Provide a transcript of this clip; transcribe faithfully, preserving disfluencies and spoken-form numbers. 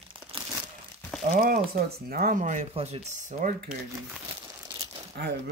Oh, so it's not Mario plush, it's Sword Kirby. I